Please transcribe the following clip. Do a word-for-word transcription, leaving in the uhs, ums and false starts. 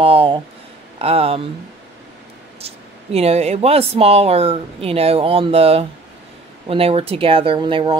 Um, you know, it was smaller, you know, on the, when they were together, when they were